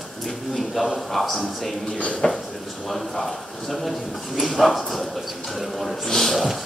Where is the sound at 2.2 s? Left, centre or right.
Left.